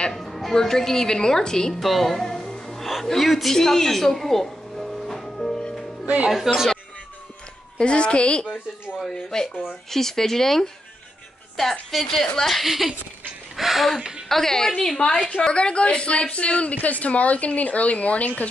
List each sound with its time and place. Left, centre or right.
0.1 s music: centre
0.6 s a woman's voice: centre
1.8 s speech: centre
2.6 s music: centre
2.9 s a sound: centre
6.2 s a woman's voice: centre
7.7 s a woman's voice: left
9.3 s a woman's voice: centre
11.9 s a woman's voice: centre
12.6 s a woman's voice: centre
13.6 s a sound: centre
14.3 s a woman's voice: centre; by 18.5 s left